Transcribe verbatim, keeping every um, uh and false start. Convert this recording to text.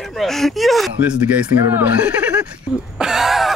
Yeah. This is the gayest thing I've ever done.